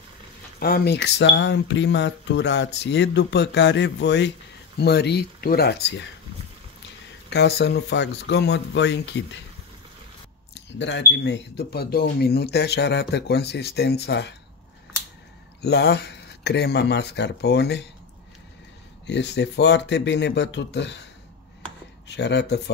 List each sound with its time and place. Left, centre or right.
0.6 s speech: left
7.2 s speech: left
10.5 s speech: left
15.6 s speech: left
19.0 s speech: left
22.0 s speech: left